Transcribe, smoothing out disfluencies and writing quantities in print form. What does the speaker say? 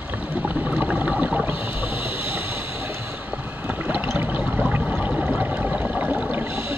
(no speech)